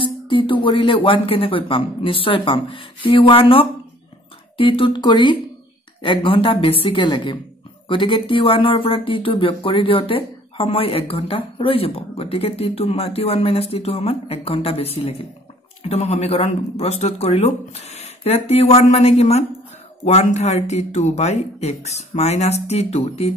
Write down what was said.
T2 কৰিলে 1 কেনেকৈ পাম? নিশ্চয় পাম। টি ওৱানক টি টুত কৰি 1 ঘণ্টা বেছিকে লাগে। গতিকে টি ওৱানৰ পৰা টি টু বিয়োগ কৰি দিওঁতে সময় 1 ঘণ্টা ৰৈ যাব। গতিকে T1 minus T2 সমান 1 ঘণ্টা বেছি লাগিল। এইটো মই সমীকৰণ প্ৰস্তুত কৰিলো। এতিয়া টি ওৱান মানে কিমান? 132 by x minus T2। T.